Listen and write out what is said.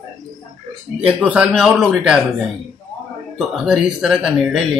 1-2 साल में और लोग रिटायर हो जाएंगे। तो अगर इस तरह का निर्णय लें।